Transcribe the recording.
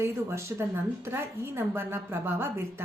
5 ವರ್ಷದ ನಂತರ ಈ ನಂಬರ್ನ ಪ್ರಭಾವ ಬೀರ್ತಾ.